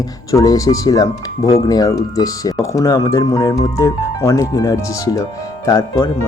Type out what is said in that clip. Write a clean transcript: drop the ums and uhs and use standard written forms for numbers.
চলে এসেছিলাম ভোগ নেওয়ার উদ্দেশ্যে। তখনও আমাদের মনের মধ্যে অনেক এনার্জি ছিল। তারপর।